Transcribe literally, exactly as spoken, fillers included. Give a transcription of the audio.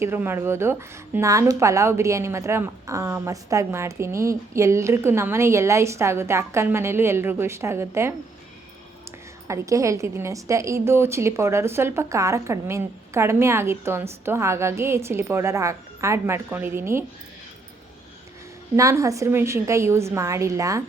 ಬೇಕಿದ್ರೂ ಮಾಡ್ಬೋದು. ನಾನು ಪಲಾವ್ ಬಿರಿಯಾನಿ ಮಾತ್ರ ಮಸ್ತಾಗಿ ಮಾಡ್ತೀನಿ. ಎಲ್ರಿಗೂ ನಮ್ಮನೆಗೆಲ್ಲ ಇಷ್ಟ ಆಗುತ್ತೆ, ಅಕ್ಕನ ಮನೇಲೂ ಎಲ್ರಿಗೂ ಇಷ್ಟ ಆಗುತ್ತೆ, ಅದಕ್ಕೆ ಹೇಳ್ತಿದ್ದೀನಿ ಅಷ್ಟೇ. ಇದು ಚಿಲ್ಲಿ ಪೌಡರು ಸ್ವಲ್ಪ ಖಾರ ಕಡಿಮೆ ಕಡಿಮೆ ಆಗಿತ್ತು ಅನಿಸ್ತು, ಹಾಗಾಗಿ ಚಿಲ್ಲಿ ಪೌಡರ್ ಹಾಕಿ ಆ್ಯಡ್ ಮಾಡ್ಕೊಂಡಿದ್ದೀನಿ. ನಾನು ಹಸಿರು ಮೆಣಸಿನ್ಕಾಯಿ ಯೂಸ್ ಮಾಡಿಲ್ಲ.